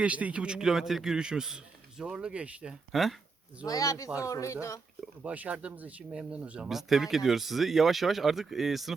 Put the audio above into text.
Geçti 2,5 kilometrelik yürüyüşümüz. Zorlu geçti. He? Zorlu Bayağı bir parkurda. zorluydu. Başardığımız için memnunuz ama. Biz tebrik ediyoruz sizi. Yavaş yavaş artık sınıf